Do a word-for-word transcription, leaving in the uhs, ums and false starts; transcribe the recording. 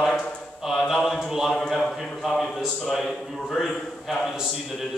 Uh, not only do a lot of you have a paper copy of this, but I, we were very happy to see that it